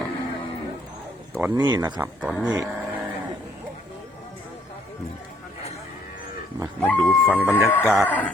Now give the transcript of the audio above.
ต๋อนนี้นะครับ ต๋อนนี้ มาดูฟังบรรยากาศ